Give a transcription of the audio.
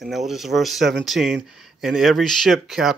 And notice verse 17, and every ship